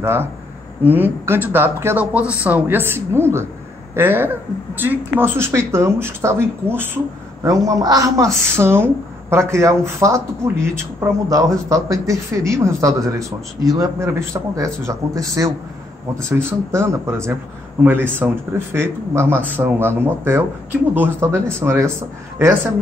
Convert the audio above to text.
Um candidato que é da oposição. E a segunda é de que nós suspeitamos que estava em curso, né, uma armação para criar um fato político para mudar o resultado, para interferir no resultado das eleições. E não é a primeira vez que isso acontece, já aconteceu. Aconteceu em Santana, por exemplo, numa eleição de prefeito, uma armação lá no motel, que mudou o resultado da eleição. Essa é a